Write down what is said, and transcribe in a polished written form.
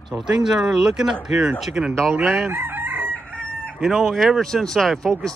So things are looking up here in Chicken and Dogland. You know, ever since I focused